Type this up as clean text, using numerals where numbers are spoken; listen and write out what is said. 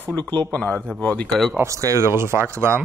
Voelen kloppen. Nou, dat hebben we, die kan je ook afstrelen, dat was al vaak gedaan.